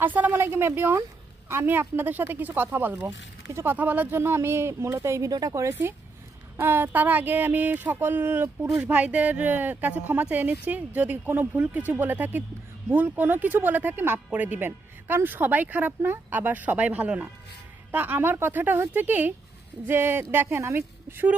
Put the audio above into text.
আসসালামু আলাইকুম এভরিওয়ান, আমি আপনাদের সাথে কিছু কথা বলবো। কিছু কথা বলার জন্য আমি মূলত এই ভিডিওটা করেছি। তার আগে আমি সকল পুরুষ ভাইদের কাছে ক্ষমা চেয়ে নিচ্ছি, যদি কোনো ভুল কিছু বলে থাকি, ভুল কোনো কিছু বলে থাকি মাফ করে দিবেন, কারণ সবাই খারাপ না, আবার সবাই ভালো না। তা আমার কথাটা হচ্ছে কি যে দেখেন, আমি শুরু